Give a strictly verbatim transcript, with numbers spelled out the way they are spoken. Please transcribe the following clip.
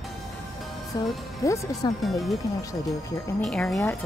So this is something that you can actually do if you're in the area. It's